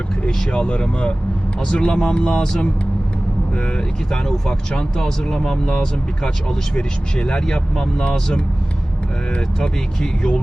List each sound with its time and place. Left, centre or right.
0.5 s speech: left
3.5 s speech: left
4.9 s speech: centre
6.7 s speech: left
9.6 s speech: centre